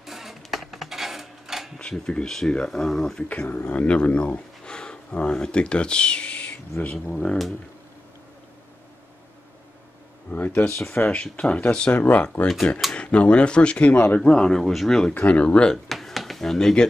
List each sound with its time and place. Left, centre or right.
0.0 s a sound: centre
1.8 s speech: centre
3.3 s speech: left
7.1 s speech: centre
10.3 s speech: left
10.6 s speech: centre
11.3 s speech: left
14.6 s speech: centre
15.1 s speech: left
15.7 s a sound: centre